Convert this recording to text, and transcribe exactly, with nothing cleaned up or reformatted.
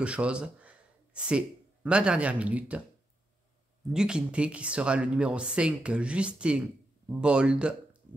Chose. C'est ma dernière minute du quintet qui sera le numéro cinq, Justin Bold.